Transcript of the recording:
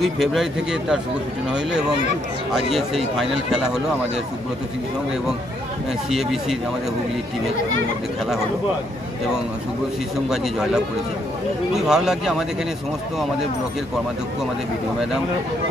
2 ফেব্রুয়ারি থেকে তার শুভ সূচনা হইল এবং আজকে সেই ফাইনাল খেলা হলো আমাদের সুব্রত স্মৃতি সংঘ এবং সিএবিসির আমাদের হুগলি টিমের মধ্যে খেলা হলো এবং সুব্রত স্মৃতি সংঘ আজকে জয়লাভ করেছে। খুবই ভালো লাগছে। আমাদের এখানে সমস্ত আমাদের ব্লকের কর্মাধ্যক্ষ, আমাদের বিডিও ম্যাডাম,